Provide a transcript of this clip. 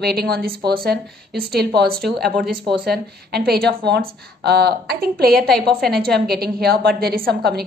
Waiting on this person, you still positive about this person. And Page of Wands, I think player type of energy I'm getting here, but there is some communication.